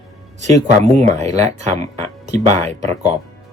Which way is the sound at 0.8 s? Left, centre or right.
Right.